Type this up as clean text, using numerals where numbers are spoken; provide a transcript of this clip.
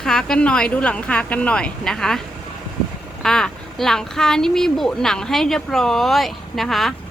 คากันหน่อยดูหลังคากันหน่อยนะคะ หลังคานี่มีบุหนังให้เรียบร้อยนะคะ